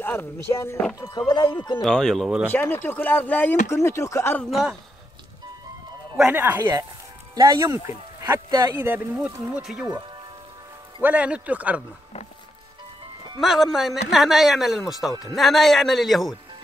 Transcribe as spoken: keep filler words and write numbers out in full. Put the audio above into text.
الأرض مشان نتركها ولا يمكن. آه يلا ولا مشان نترك الأرض، لا يمكن نترك أرضنا وإحنا احياء، لا يمكن، حتى إذا بنموت نموت في جوا ولا نترك أرضنا. مهما يعمل المستوطن، مهما يعمل اليهود.